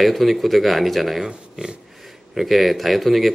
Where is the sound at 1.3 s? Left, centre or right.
Centre.